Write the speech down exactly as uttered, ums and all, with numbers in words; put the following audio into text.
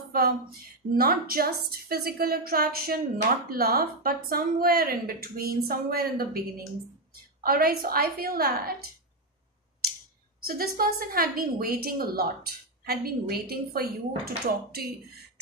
uh, not just physical attraction, not love, but somewhere in between, somewhere in the beginning. All right, so I feel that, so this person had been waiting a lot, had been waiting for you to talk to,